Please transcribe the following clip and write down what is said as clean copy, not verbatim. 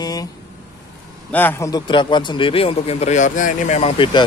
Nah, untuk Drag One sendiri untuk interiornya ini memang beda.